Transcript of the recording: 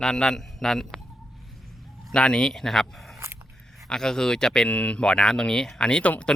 ด้านนี้นะครับ ก็คือจะเป็นบ่อน้ำตรงนี้ อันนี้ตรง